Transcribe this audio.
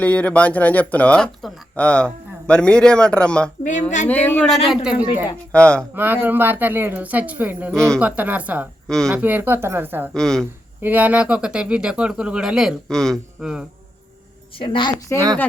ఇయ్యరు బాంచన అని చెప్తున్నావా? చెప్తున్నా. మరి మీరేమంటారమ్మా? మేము కూడా అంతే బిడ్డ. మాకు భర్త లేడు, చచ్చిపోయిండు. నేను కొత్త నర్సావ, నా పేరు కొత్త నర్సావ. ఇక నాకు ఒకతే బిడ్డ, కొడుకులు కూడా లేరు. నాకు సేమ్.